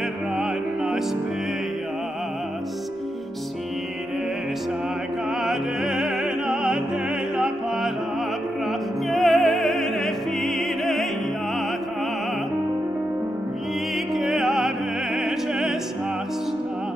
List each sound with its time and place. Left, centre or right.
0.4 s music: centre
5.3 s music: centre
13.9 s music: centre